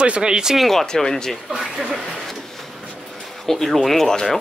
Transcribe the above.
있어. 그냥 2층인 것 같아요, 왠지. 일로 오는 거 맞아요?